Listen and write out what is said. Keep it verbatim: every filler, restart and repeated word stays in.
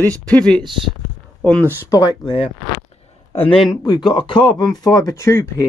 This pivots on the spike there, and then we've got a carbon fibre tube here.